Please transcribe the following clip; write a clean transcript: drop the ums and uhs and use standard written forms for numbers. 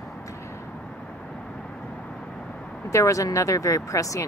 There was another very prescient